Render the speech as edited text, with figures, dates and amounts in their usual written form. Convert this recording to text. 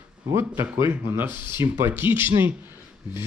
Вот такой у нас симпатичный.